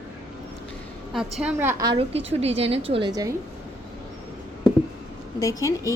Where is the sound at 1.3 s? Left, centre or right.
Centre.